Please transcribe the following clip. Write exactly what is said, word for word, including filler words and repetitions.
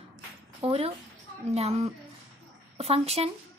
ഒരു നം ഫങ്ഷൻ.